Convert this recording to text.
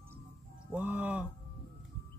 Wow.